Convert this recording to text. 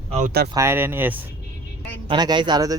Avatar fire and S. અને guys, આરે તો.